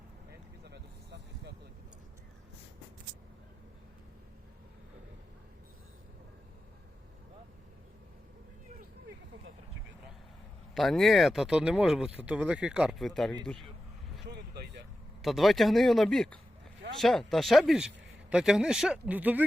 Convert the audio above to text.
Я тобі заведу, став і сказав, коли підносиш. Та ні, та то не може бути, то великий карп, Віталік дуже. Що вони туди йде? Та давай тягни його на бік. Ще, та ще більше. Та тягни ще. Ну тобі.